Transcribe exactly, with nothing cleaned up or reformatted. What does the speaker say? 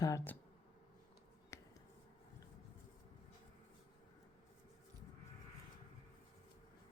Çıkardım.